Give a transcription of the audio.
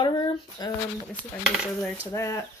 Let me see if I can get you over there to that.